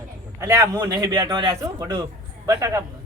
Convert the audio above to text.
અલ્યા હું નહીં બેઠો, અલ્યા શું બધું બટાકા.